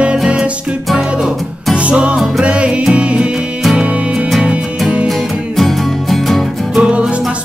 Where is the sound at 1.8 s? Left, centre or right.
Right.